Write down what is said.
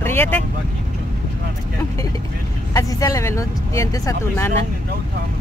Ríete. Así se le ven los dientes a tu nana.